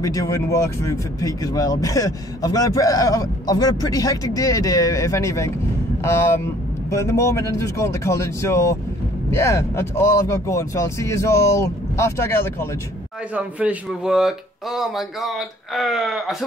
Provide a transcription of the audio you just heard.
Be doing work for Peak as well. I've got a pretty hectic day today, if anything. But at the moment I'm just going to college, so yeah, that's all I've got going. So I'll see you all after I get out of the college. Guys, I'm finished with work. Oh my god, I took